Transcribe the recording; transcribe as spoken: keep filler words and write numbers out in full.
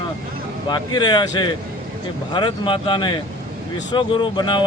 બાકી રહ્યા છે કે ભારત માતાને વિશ્વગુરુ બનાવવા.